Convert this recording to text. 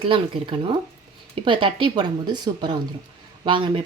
நம்மளுக்கு இருக்கணும். இப்போ தட்டி போடும்போது சூப்பராக வந்துடும். வாங்க நம்ம.